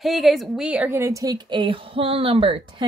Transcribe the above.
Hey guys, we are going to take a whole number,